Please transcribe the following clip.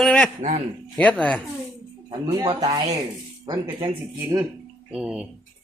ได้ไหม นั่น เฮ็ดน่ะ คันมึงบ่ตาย เพิ่นก็จังสิกิน